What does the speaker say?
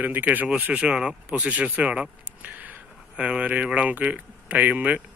Indication positions കാണാം. അതേമാതിരി ഇവിടെ നമുക്ക് ടൈം.